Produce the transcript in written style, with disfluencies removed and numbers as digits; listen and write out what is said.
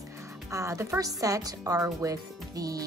The first set are with the